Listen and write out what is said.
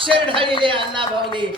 अक्षर ढाळिले अण्णा भाऊने.